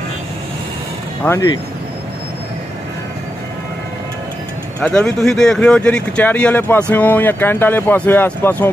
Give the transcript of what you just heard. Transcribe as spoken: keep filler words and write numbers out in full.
हाँ जी, इधर भी तुम देख रहे हो जी कचहरी वाले पासों या कैंट वाले पासों, इस पासों।